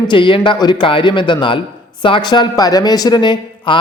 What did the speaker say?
ചെയ്യേണ്ട ഒരു കാര്യമെന്തെന്നാൽ സാക്ഷാൽ പരമേശ്വരനെ.